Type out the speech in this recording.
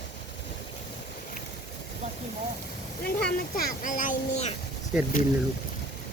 มันทำมาจากอะไรเนี่ย เศษดินนะลูก